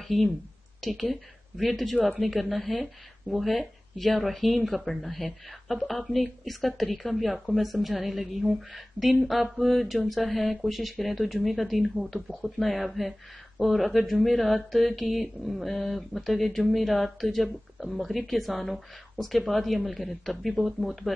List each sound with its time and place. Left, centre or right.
0.7 s speech: centre